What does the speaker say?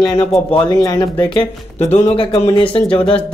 Lineup और bowling lineup देखें तो दोनों का कॉम्बिनेशन ज़बरदस्त।